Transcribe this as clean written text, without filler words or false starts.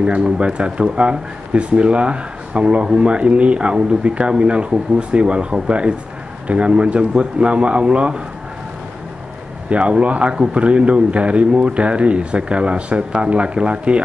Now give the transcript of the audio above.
Dengan membaca doa Bismillah Allahumma inni a'udzubika minal khubusi wal khaba'its, dengan menyebut nama Allah, ya Allah, aku berlindung darimu dari segala setan laki-laki.